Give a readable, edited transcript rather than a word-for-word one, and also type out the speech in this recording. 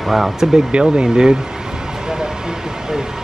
Wow, it's a big building, dude.